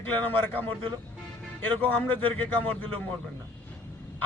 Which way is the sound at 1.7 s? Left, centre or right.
Centre.